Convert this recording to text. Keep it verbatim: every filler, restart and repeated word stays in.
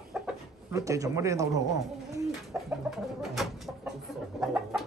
Lúc chạy chúng mới đi tàu thổ không?